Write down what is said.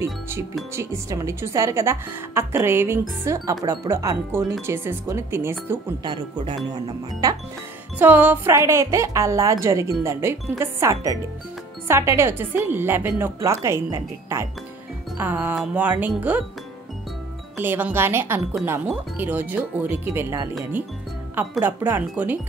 పిచ్చి పిచ్చి ఇష్టం అండి. చూసారు కదా, ఆ క్రేవింగ్స్ అప్పుడప్పుడు అనుకొని చేసేసుకొని తినేస్తూ ఉంటారు కూడాను అన్నమాట. సో ఫ్రైడే అయితే అలా జరిగిందండి. ఇంకా సాటర్డే వచ్చేసి 11 o'clock అయిందండి టైం. మార్నింగ్ లేవంగానే అనుకున్నాము ఈరోజు ఊరికి వెళ్ళాలి అని. అప్పుడప్పుడు అనుకొని.